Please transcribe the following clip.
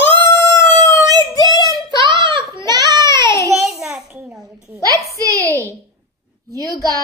Oh, it didn't pop! Nice! Let's see. You got.